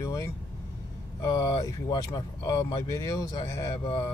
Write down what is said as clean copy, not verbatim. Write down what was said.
Doing. If you watch my videos, I have